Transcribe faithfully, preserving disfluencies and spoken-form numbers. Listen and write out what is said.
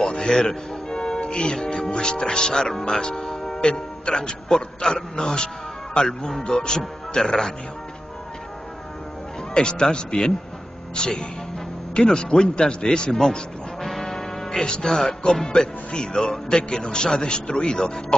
Poder y el de vuestras armas en transportarnos al mundo subterráneo. ¿Estás bien? Sí. ¿Qué nos cuentas de ese monstruo? Está convencido de que nos ha destruido.